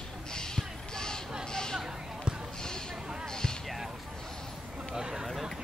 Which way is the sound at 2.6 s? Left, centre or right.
Left.